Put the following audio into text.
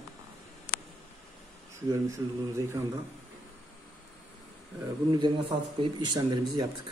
Şu görmüş olduğunuz ekranda. Bunun üzerine sağ tıklayıp işlemlerimizi yaptık.